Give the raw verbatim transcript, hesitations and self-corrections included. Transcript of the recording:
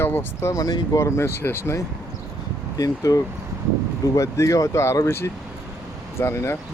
অবস্থা মানে গরমের শেষ নাই, কিন্তু দুবাইয়ের দিকে হয়তো আরও বেশি, জানি না।